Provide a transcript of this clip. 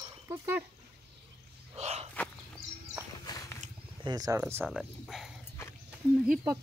पकड. हे चालत चालय. नाही.